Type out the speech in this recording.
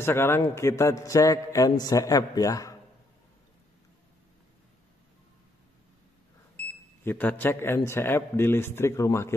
Sekarang kita cek NCF ya. Kita cek NCF di listrik rumah kita.